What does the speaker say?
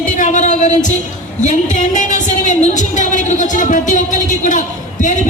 NT Ramarao గురించి ఎంత ఎండైనా సరే మేము నుంచుంటామని ఇక్కడికి వచ్చిన ప్రతి ఒక్కరికి కూడా పేరు.